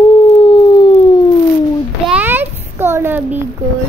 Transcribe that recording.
Ooh, that's gonna be good.